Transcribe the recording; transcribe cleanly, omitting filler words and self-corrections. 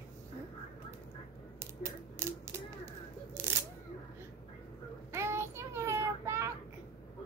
I like her back.